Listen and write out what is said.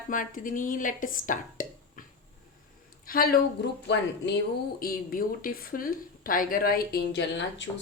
ಮಾಡ್ತಿದ್ದೀನಿ. Let start. Hello group 1, ನೀವು ಈ beautiful tiger I ಏಂಜಲ್ನ choose.